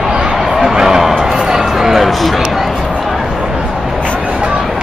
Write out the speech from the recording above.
الله يبشر.